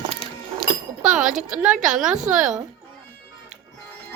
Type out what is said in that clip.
오빠 아직 끝나지 않았어요.